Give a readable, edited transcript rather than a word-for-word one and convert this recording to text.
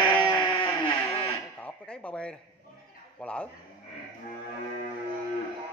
Cọp cái ba b nè, bò lỡ.